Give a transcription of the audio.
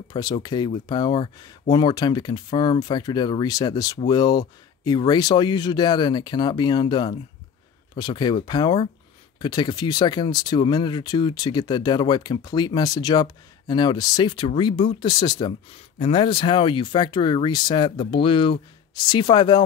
Press OK with power. One more time to confirm factory data reset. This will erase all user data and it cannot be undone. Press OK with power. Could take a few seconds to a minute or two to get the data wipe complete message up. And now it is safe to reboot the system. And that is how you factory reset the BLU C5L.